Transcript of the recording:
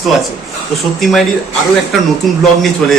আছে। তো সত্যি মাইরির আরও একটা নতুন ব্লগ নিয়ে চলে।